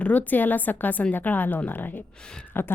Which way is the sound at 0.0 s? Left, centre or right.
Left.